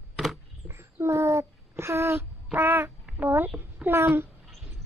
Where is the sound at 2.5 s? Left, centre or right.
Right.